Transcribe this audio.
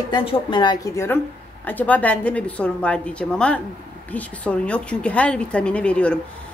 Gerçekten çok merak ediyorum. Acaba bende mi bir sorun var diyeceğim ama hiçbir sorun yok. Çünkü her vitamini veriyorum.